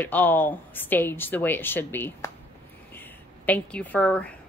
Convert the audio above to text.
It all staged the way it should be. Thank you for